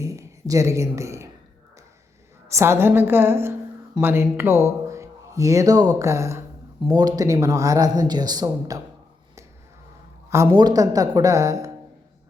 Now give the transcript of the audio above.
జరిగింది. సాధారణంగా మన ఇంట్లో ఏదో ఒక మూర్తిని మనం ఆరాధన చేస్తూ ఉంటాం. ఆ మూర్తి అంతా కూడా.